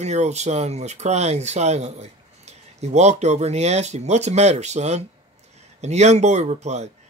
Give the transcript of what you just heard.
Year-old son was crying silently. He walked over and he asked him, "What's the matter, son?" And the young boy replied,